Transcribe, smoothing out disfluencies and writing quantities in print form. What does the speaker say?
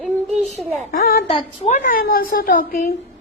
ഇംഗ്ലീഷില്. Ah, that's what I am also talking.